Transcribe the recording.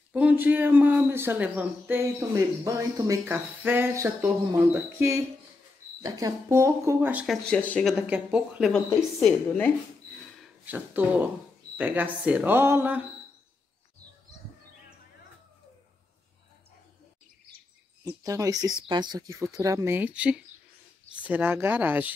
Bom dia, mami. Já levantei, tomei banho, tomei café, já tô arrumando aqui. Daqui a pouco, acho que a tia chega daqui a pouco, levantei cedo, né? Já tô pegar a cerola. Então, esse espaço aqui futuramente será a garagem.